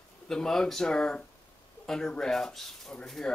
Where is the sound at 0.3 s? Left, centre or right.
Centre.